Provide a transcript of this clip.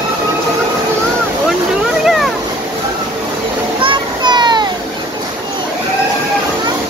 Undur ya.